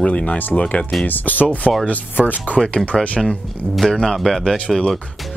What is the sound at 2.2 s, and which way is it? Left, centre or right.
Speech, centre.